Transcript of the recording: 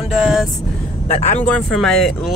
Us, but I'm going for my